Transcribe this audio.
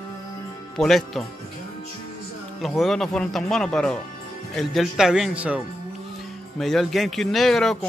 Por esto. Los juegos no fueron tan buenos, pero el de él está bien. So, me dio el GameCube negro con